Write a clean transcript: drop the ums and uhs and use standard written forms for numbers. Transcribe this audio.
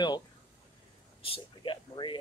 Milk. Let's see if we got bread.